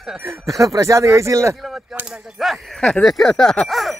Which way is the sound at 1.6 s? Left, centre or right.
Centre.